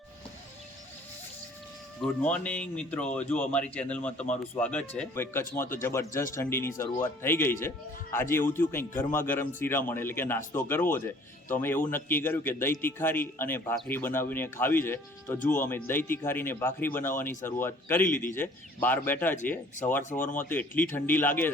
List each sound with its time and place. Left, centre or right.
2.0 s a man's voice: centre
11.6 s a man's voice: centre
20.0 s speech: left
20.5 s a man's voice: centre